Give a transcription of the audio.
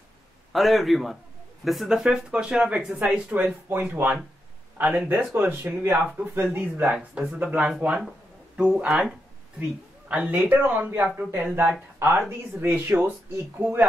Hello everyone, this is the fifth question of exercise 12.1, and in this question we have to fill these blanks. This is the blank 1, 2 and 3, and later on we have to tell that are these ratios equivalent.